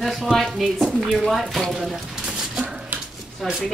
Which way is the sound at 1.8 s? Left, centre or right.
Centre.